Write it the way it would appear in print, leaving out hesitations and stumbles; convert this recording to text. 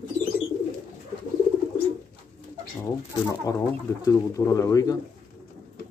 اهو بينقروا اهو، بيبتدوا بالدورة العويجة.